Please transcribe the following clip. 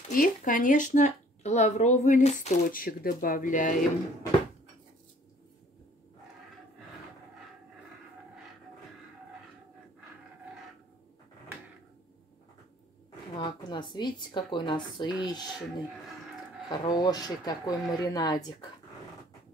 И, конечно, лавровый листочек добавляем. Так, у нас, видите, какой насыщенный, хороший такой маринадик.